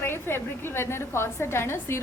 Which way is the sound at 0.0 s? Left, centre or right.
Left.